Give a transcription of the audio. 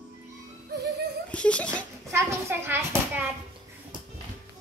Something sarcastic, Dad.